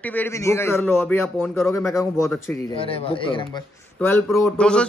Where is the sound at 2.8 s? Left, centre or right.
Centre.